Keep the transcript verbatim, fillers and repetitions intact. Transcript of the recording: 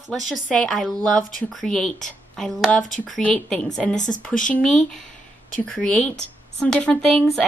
Let's just say I love to create. I love to create things, and this is pushing me to create some different things.